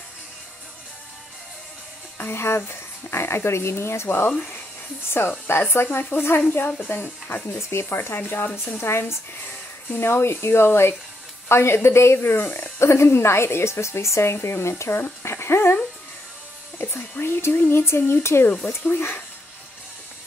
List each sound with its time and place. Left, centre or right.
2.1 s a woman's voice: left
5.6 s speech: left
7.5 s speech: left
8.2 s speech: left
8.8 s a woman's voice: left
15.2 s dog: left
16.7 s speech: left